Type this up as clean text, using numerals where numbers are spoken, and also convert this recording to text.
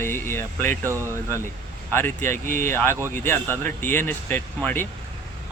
Plate ಇದರಲ್ಲಿ ಆ ರೀತಿಯಾಗಿ ಆಗೋಗಿದೆ ಅಂತಂದರೆ DNA test ಮಾಡಿ.